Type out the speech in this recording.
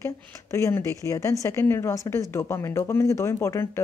है, तो ये हमने देख लिया। Then second neurotransmitter is dopamine. Dopamine के दो इंपॉर्टेंट